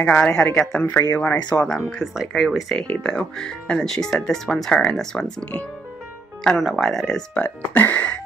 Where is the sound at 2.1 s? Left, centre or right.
Centre.